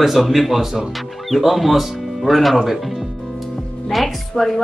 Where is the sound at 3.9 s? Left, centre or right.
Centre.